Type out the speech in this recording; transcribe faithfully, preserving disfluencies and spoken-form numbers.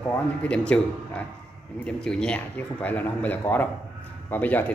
Có những cái điểm trừ đấy, những cái điểm trừ nhẹ chứ không phải là nó không bao giờ có đâu. Và bây giờ thì.